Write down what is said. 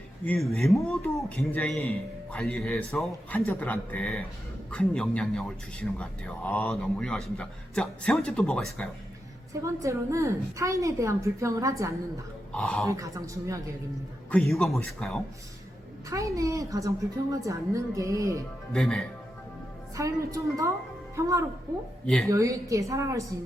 이 외모도 굉장히 관리해서 환자들한테 큰 영향력을 주시는 것 같아요. 아, 너무 훌륭하십니다. 자, 세 번째 또 뭐가 있을까요? 세 번째로는 타인에 대한 불평을 하지 않는다. 를 가장 중요하게 여깁니다. 그 이유가 뭐 있을까요? 타인에 가장 불평하지 않는 게 네네. 삶을 좀 더 평화롭고 여유 있게 살아갈 수 있는.